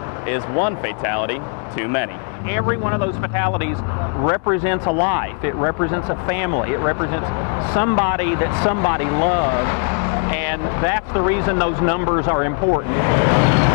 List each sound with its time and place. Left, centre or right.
0.3 s speech: right